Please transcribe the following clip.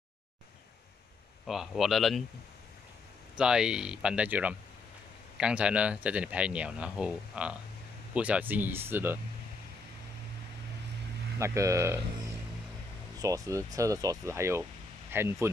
哇，我的人在 Pantai Jeram，刚才呢在这里拍鸟，然后不小心遗失了那个锁匙，车的锁匙还有 handphone。